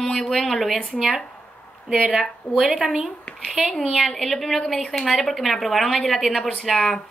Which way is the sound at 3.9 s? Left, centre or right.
Centre.